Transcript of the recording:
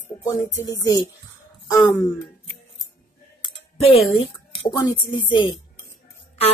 Ou konn itilize perik, ou konn itilize.